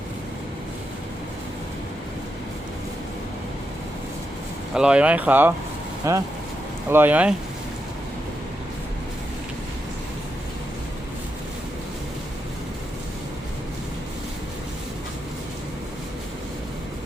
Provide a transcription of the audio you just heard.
อร่อยไหมขาวฮะ อร่อยไหม